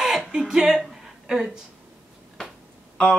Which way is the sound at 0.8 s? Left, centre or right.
Centre.